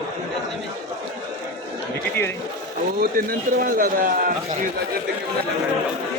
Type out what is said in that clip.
हे किती आहे? हो, ते नंतर माझा दादा. गर्दी कमी झाल्यावर.